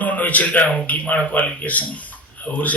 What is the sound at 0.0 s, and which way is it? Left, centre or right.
A man's voice, left.